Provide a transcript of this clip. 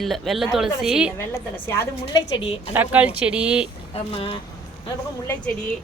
இல்லை, வெள்ளை துளசி. வெள்ளை துளசி, அது முல்லை செடி. தக்காளி செடி. ஆமாம், அந்த பக்கம் முல்லை செடி.